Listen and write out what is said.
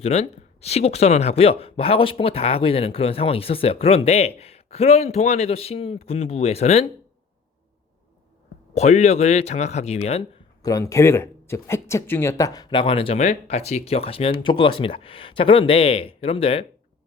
들은 시국선언하고요. 뭐 하고 싶은 거 다 하고 해야 되는 그런 상황이 있었어요. 그런데 그런 동안에도 신군부에서는 권력을 장악하기 위한 그런 계획을, 즉 획책 중이었다라고 하는 점을 같이 기억하시면 좋을 것 같습니다. 자, 그런데 여러분들.